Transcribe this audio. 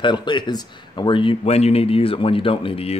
Pedal is and when you need to use it, when you don't need to use